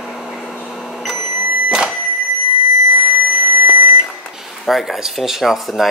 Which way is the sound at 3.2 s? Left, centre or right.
Right.